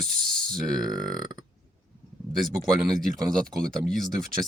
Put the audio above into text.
Десь буквально недільку назад, коли там їздив.